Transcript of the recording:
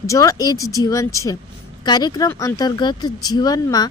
જળ એ જ જીવન છે કાર્યક્રમ અંતર્ગત જીવનમાં.